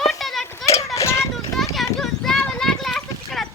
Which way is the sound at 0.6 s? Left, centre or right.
Left.